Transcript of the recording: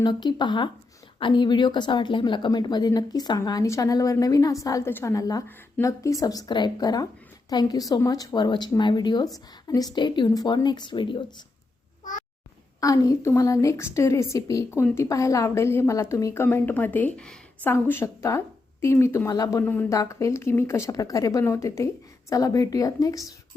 नक्की पहा आणि व्हिडिओ कसा वाटला हे मला कमेंटमध्ये नक्की सांगा आणि चॅनलवर नवीन असाल तर चॅनलला नक्की सबस्क्राईब करा. Thank you so much for watching my videos आणि stay tuned for next videos. आणि तुम्हाला नेक्स्ट रेसिपी कोणती पाहायला आवडेल हे मला तुम्ही कमेंटमध्ये सांगू शकता. ती मी तुम्हाला बनवून दाखवेल की मी कशा प्रकारे बनवते ते. चला, भेटूयात नेक्स्ट.